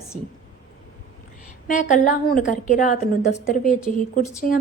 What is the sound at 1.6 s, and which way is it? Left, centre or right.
Speech, left.